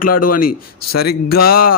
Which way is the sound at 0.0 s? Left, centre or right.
Left.